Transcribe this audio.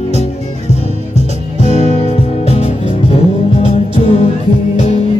তোমার চোখে।